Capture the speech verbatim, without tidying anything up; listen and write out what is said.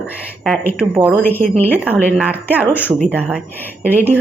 একটু বড় দেখে নিলে তাহলে নাড়তে আরও সুবিধা হয়। রেডি।